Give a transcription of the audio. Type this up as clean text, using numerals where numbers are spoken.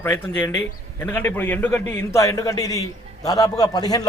ప్రయత్నం చేయండి. ఎందుకంటే ఇప్పుడు ఎండుగడ్డి, ఇంత ఎండుగడ్డి ఇది దాదాపుగా 15